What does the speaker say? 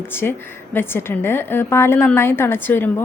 വെച്ചിട്ടുണ്ട്. പാല് നന്നായി തിളച്ച് വരുമ്പോൾ